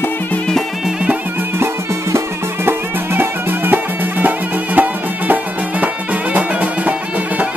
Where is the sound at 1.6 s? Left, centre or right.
Right.